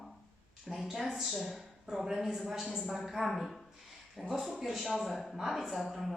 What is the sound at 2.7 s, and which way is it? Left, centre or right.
Speech, centre.